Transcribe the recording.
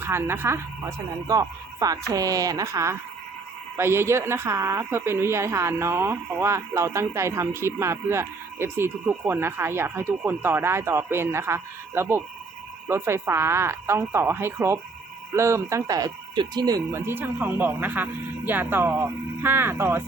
คัญนะคะ เพราะฉะนั้นก็ฝากแชร์นะคะ ไปเยอะๆนะคะ เพื่อเป็นวิทยาทานเนาะเพราะว่าเราตั้งใจทำคลิปมาเพื่อ FC ทุกๆ คนนะคะ อยากให้ทุกคนต่อได้ต่อเป็นนะคะ ระบบ รถไฟฟ้าต้องต่อให้ครบ เริ่มตั้งแต่จุดที่ 1 เหมือนที่ช่างทองบอกนะคะ อย่าต่อ 5 ต่อ